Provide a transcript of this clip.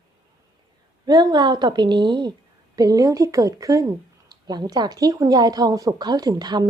เรื่องราวต่อไปนี้เป็นเรื่องที่เกิดขึ้น หลังจากที่คุณยายทองสุขเข้าถึงธรรม